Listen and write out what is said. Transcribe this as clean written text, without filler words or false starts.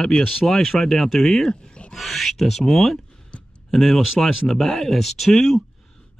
Might be a slice right down through here. That's one. And then we'll slice in the back. That's two.